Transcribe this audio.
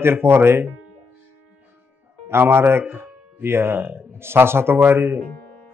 এরপরে আমার এক চাচাতো বাড়ি।